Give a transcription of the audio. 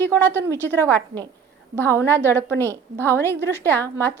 दृष्टिकोनातून विचित्र वाटणे, भावना दडपणे, भावनिकदृष्ट्या मात्र.